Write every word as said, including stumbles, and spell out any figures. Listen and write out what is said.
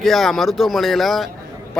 மருத்துவமனையில்.